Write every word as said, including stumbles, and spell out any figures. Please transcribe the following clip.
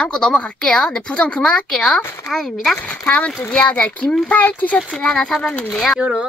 다음 거 넘어갈게요. 네, 부정 그만할게요. 다음입니다. 다음은 드디어 제가 긴팔 티셔츠를 하나 사봤는데요. 요런.